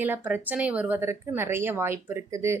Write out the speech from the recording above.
பிரச்சனை வருவதற்கு நிறைய வாய்ப்பு இருக்குது.